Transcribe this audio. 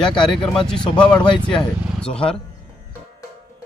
या कार्यक्रमाची शोभा वाढवायची आहे. जोहार.